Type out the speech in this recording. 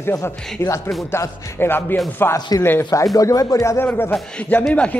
Y las preguntas eran bien fáciles. Ay, no, yo me moría de vergüenza. Ya me imagino.